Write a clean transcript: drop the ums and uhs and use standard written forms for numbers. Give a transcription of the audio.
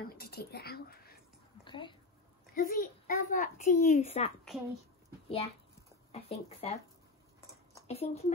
I want to take that out. Okay. Has he ever had to use that key? Yeah, I think so. I think he